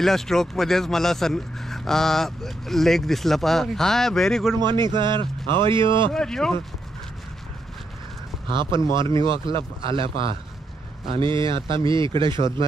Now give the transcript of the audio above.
पहिल्या स्ट्रोकमध्येच मला लेक दिसला पहा. Hi, very good morning sir, how are you? हा पण मॉर्निंग वॉकला आला पहा. आणि आता मी इकडे शोधणार.